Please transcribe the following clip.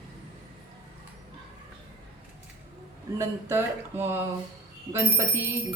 नंतर गणपती.